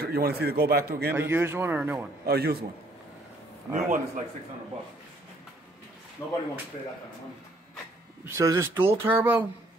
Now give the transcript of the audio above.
You want to see the go back to again? A used one or a new one? A used one. New one is like $600. Nobody wants to pay that kind of money. So is this dual turbo?